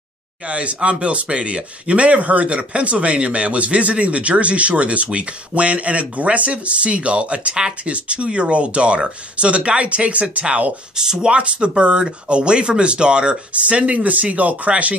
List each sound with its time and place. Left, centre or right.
0.5 s speech: right
11.0 s speech: centre; by 15.0 s right